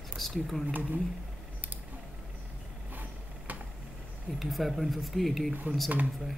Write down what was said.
60 quantity, 85.50, 88.75.